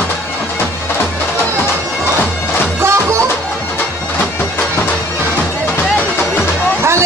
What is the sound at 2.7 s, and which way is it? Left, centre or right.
Music, right.